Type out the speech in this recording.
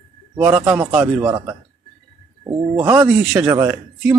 ورقة مقابل ورقة. وهذه الشجرة في.